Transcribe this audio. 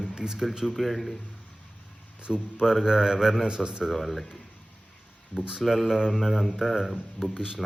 తీసుకెళ్ళి చూపియండి. సూపర్గా అవేర్నెస్ వస్తుంది వాళ్ళకి. బుక్స్లలో ఉన్నదంతా బుకిష్.